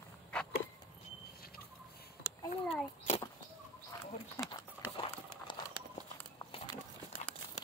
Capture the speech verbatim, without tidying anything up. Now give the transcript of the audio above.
ಅಲ್ಲಿ ನೋಡಿ.